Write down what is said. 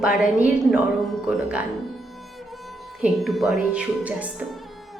পাড়ানির নরম কোনো গান। একটু পরেই সূর্যাস্ত।